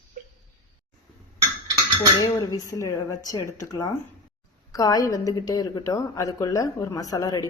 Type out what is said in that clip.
ஒரே ஒரு விசில் வச்சு எடுத்துக்கலாம். காய் வந்துக்கிட்டே இருக்கட்டும். அதுக்குள்ளே ஒரு மசாலா ரெடி.